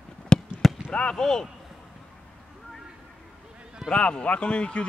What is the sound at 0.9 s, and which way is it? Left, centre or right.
Speech, centre.